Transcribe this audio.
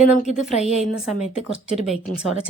നമുക്കിത് ഫ്രൈ ചെയ്യുന്ന സമയത്ത് കുറച്ചൊരു ബേക്കിംഗ് സോഡ.